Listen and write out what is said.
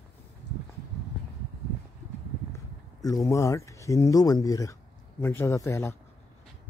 लोमट हिंदू मंदिर म्हटलं जातं याला.